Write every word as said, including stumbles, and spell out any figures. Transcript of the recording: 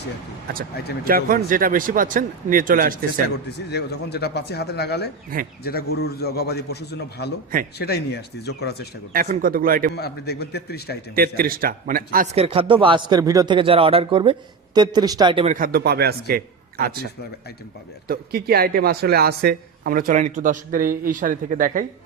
আচ্ছা, যখন যেটা বেশি পাচ্ছেন নিয়ে চলে আসতেছেন। চেষ্টা করতেছি যে যখন যেটা পাচ্ছি হাতে নাগালে, হ্যাঁ। যেটা গরুর গবাদি পশুর জন্য ভালো, হ্যাঁ। সেটাই নিয়ে আসছি, যোগ করার চেষ্টা করছি। এখন কতগুলো আইটেম? আপনি দেখবেন তেত্রিশটা আইটেম। তেত্রিশটা, মানে আজকের খাদ্য বা আজকের ভিডিও থেকে যারা অর্ডার করবে তেত্রিশটা আইটেমের খাদ্য পাবে আজকে। আচ্ছা, আইটেম পাবে। তো কি কি আইটেম আসলে আছে আমরা চলেন একটু দর্শকদের এই, এই সারি থেকে দেখাই।